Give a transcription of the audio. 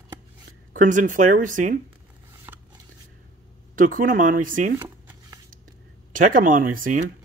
Crimson Flare we've seen. Dokunemon we've seen. Tekkamon we've seen.